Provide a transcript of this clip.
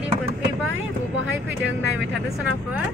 मोनफैबाय, बबाहाय फैदों नायबाय थादो सनाफोर।